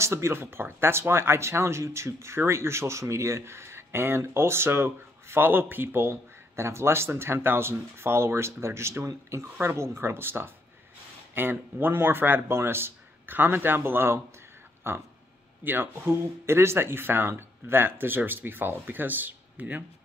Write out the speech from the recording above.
That's the beautiful part. That's why I challenge you to curate your social media and also follow people that have less than 10,000 followers that are just doing incredible, incredible stuff. And one more for added bonus, comment down below, you know, who it is that you found that deserves to be followed, because, you know,